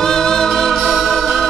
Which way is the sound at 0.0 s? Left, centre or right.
Centre.